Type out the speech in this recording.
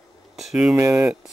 2 minutes.